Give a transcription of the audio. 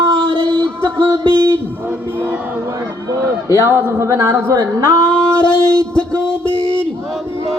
নারে তাকবীর। এই আওয়াজ হবে না, আরো জোরে, নারে তাকবীর।